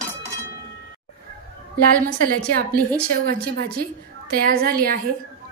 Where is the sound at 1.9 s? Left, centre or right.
Right.